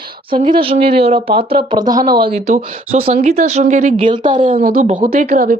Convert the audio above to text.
ಸಂಗೀತ ಶೃಂಗೇರಿ ಅವರ ಪಾತ್ರ ಪ್ರಧಾನವಾಗಿತ್ತು. ಸೊ ಸಂಗೀತ ಶೃಂಗೇರಿ ಗೆಲ್ತಾರೆ ಅನ್ನೋದು ಬಹುತೇಕರ.